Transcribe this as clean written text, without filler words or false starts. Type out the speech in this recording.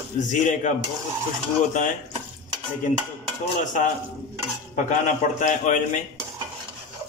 ज़ीरे का बहुत खुशबू होता है, लेकिन थोड़ा सा पकाना पड़ता है ऑयल में।